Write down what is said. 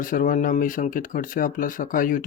सर्वांना मी संकेत खडसे, आपला सखा.